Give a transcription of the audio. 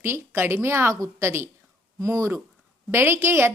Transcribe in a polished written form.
ಕಡಿಮೆ ಆಗುತ್ತದೆ. 3. ಬೆಳಿಗ್ಗೆ.